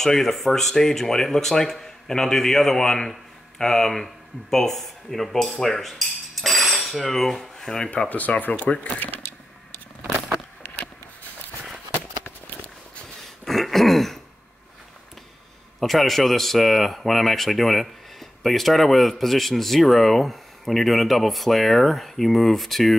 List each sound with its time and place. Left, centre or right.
0.0 s speech: centre
8.1 s speech: left
13.5 s throat clearing: centre
15.8 s speech: centre